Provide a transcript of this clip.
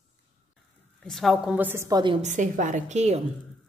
Pessoal, como vocês podem observar aqui, ó,